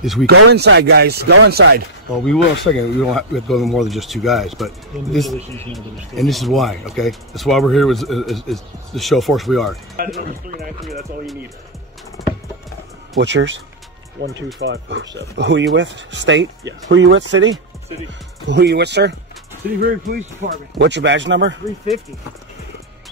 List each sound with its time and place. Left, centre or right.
0.0 s speech: centre
0.5 s speech: right
2.2 s speech: centre
10.0 s speech: right
12.2 s clip-clop: centre
13.2 s speech: right